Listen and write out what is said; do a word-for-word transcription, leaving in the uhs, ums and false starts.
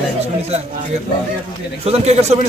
সুজন, কেকের ছবি।